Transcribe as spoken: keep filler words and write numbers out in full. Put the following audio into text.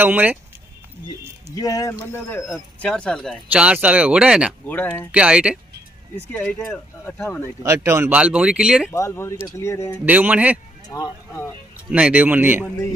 उम्र है? ये, ये है मतलब चार साल का है। चार साल का घोड़ा है ना? घोड़ा है। क्या हाइट है इसकी? हाइट है अट्ठावन हाइट। अट्ठावन। बाल भंवरी क्लियर है? बाल भंवरी का क्लियर है। देवमन है? हाँ, हाँ। नहीं, देवमन नहीं है। नहीं।